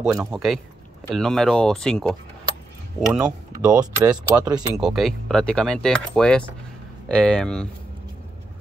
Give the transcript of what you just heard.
Bueno, ok. El número 5. 1, 2, 3, 4 y 5, ok. Prácticamente pues.